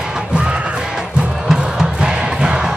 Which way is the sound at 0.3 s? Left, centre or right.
Right.